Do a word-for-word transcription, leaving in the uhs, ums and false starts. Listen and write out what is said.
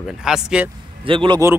আজকে যেগুলো গরু।